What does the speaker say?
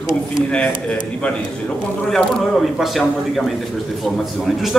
Confine libanese. Lo controlliamo noi, ma vi passiamo praticamente queste informazioni.